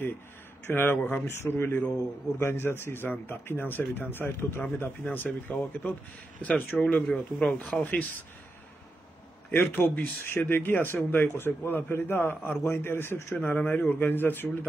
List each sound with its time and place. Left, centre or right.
0.7 s a man's voice: left
7.1 s speech: centre
7.8 s a man's voice: left
9.5 s a man's voice: left